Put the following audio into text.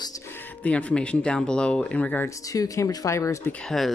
The information down below in regards to Cambridge Fibers, because